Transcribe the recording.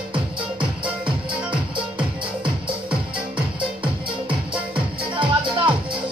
Bitaw, bitaw.